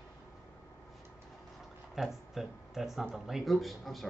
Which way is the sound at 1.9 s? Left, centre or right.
Centre.